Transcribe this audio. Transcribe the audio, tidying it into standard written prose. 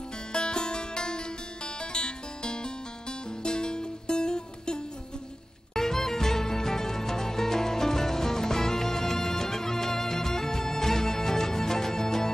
(no speech)